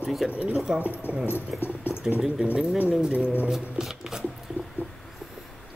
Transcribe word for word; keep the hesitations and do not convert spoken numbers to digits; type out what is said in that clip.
Tui kan in lawk ang. Ding ding ding ding ding ding ding.